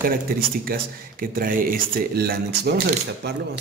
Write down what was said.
Características que trae este Lanix. Vamos a destaparlo, vamos